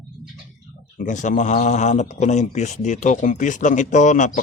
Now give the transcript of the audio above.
Hanggang sa mahahanap ko na yung fuse dito. Kung fuse lang ito, napaka